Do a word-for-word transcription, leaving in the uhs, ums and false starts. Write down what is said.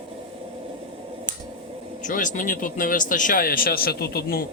Чогось мені тут не вистачає, зараз ще тут одну.